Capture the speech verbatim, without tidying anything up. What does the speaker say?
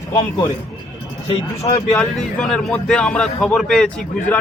কম করে। সেই দুশো বিয়াল্লিশ জনের মধ্যে আমরা খবর পেয়েছি গুজরাট।